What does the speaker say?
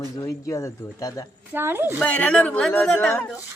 હું જોઈ જ ગયો હતો, ધોતા હતા. જાણી. બૈરાના રૂમાલ ધોતા હતા તો.